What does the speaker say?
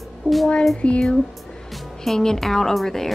Quite a few hanging out over there.